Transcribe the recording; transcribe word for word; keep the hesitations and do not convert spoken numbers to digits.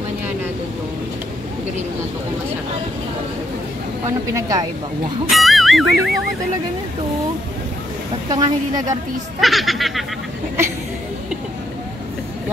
Tikman nga natin itong grill na to kung masarap. Kung ano pinagkaiba. Wow! Ang galing naman talaga nito. Ba't ka nga hindi nag-artista?